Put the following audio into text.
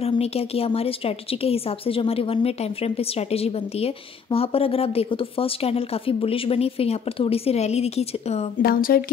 हमने क्या किया, हमारे स्ट्रैटेजी के हिसाब से जो हमारी 1 minute time frame पे स्ट्रैटेजी बनती है, वहाँ पर अगर आप देखो तो फर्स्ट कैंडल काफ़ी बुलिश बनी, फिर यहाँ पर थोड़ी सी रैली दिखी डाउन साइड की।